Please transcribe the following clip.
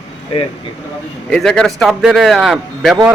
এই আর কি। এই জায়গার স্টাফদের ব্যবহার।